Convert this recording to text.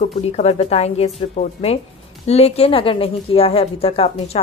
पूरी खबर बताएंगे इस रिपोर्ट में, लेकिन अगर नहीं किया है अभी तक आपने।